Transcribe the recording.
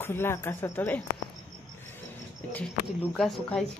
ଖୋଲା ଆକାଶ ତଳେ ଏଠି ଲୁଗା ଶୁଖାଇଛି।